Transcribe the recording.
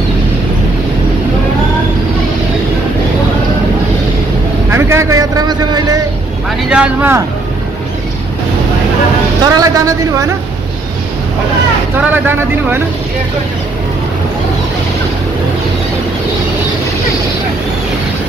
हामी कहाँको यात्रामा छौँ अहिले? पानी जहाजमा। चरालाई दाना दिनु भएन? चरालाई दाना दिनु भएन?